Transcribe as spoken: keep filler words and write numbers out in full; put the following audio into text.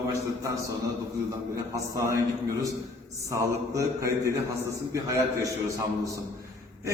Başladıktan sonra dokuz yıldan beri hastaneye gitmiyoruz. Sağlıklı, kaliteli, hastasız bir hayat yaşıyoruz hamdolsun.